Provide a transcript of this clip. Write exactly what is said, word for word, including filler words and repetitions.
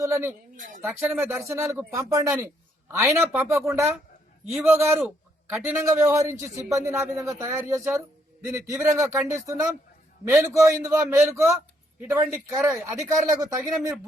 హిందువులని తక్షణమే దర్శనాలకు పంపండి అని. అయినా పంపకుండా ఈవో గారు కఠినంగా వ్యవహరించి సిబ్బందిని ఆ విధంగా తయారు చేశారు. దీన్ని తీవ్రంగా ఖండిస్తున్నాం. మేలుకో హిందువా మేలుకో. ఇటువంటి కర- అధికారులకు తగిన మీరు.